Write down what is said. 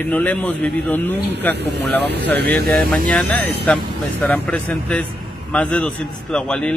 No la hemos vivido nunca como la vamos a vivir el día de mañana. Estarán presentes más de 200 tlahualiles.